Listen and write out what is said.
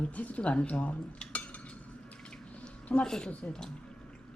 치즈도 많이 좋아하고. 토마토 소스에다.